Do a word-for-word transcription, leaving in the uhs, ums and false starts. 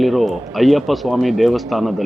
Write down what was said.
ಇರೋ ಅಯ್ಯಪ್ಪ ಸ್ವಾಮಿ ದೇವಸ್ಥಾನದಲ್ಲಿ.